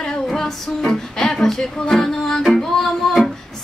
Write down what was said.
O assunto é particular, não acabou o amor.